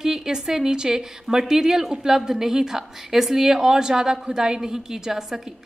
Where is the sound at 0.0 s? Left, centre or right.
Centre.